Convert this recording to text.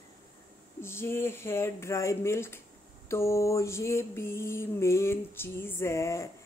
ये है dry milk, तो ये भी मेन चीज़ है।